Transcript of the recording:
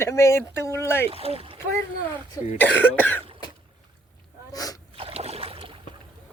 മേത്ത് മുള്ളായി. ഉപ്പായിരുന്നു നിറച്ച്.